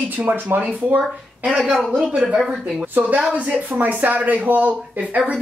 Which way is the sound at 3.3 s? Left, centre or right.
Right.